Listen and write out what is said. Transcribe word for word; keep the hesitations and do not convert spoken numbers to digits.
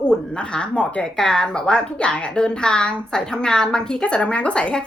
อุ่นนะคะ เหมาะแก่การแบบว่าทุกอย่างอะเดินทางใส่ทำงานบางทีก็ใส่ทำงานก็ใส่แค่